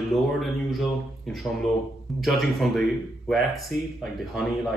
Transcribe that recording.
Lower than usual in Somló. Judging from the waxy, like the honey-like